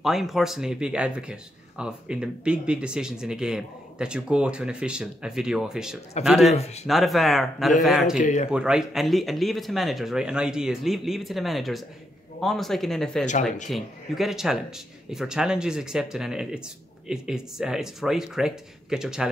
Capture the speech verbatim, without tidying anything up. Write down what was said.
I'm personally a big advocate of, in the big, big decisions in a game, that you go to an official, a video official, not A video official. a not a V A R, not a V A R Yeah, okay, yeah. thing, but right, and le- and leave it to managers, right, and ideas, leave leave it to the managers, almost like an N F L type Challenge. thing. You get a challenge. If your challenge is accepted and it, it's it, it's uh, it's right, correct, you get your challenge.